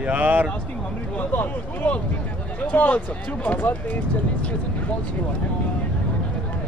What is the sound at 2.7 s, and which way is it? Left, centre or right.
Speech, left.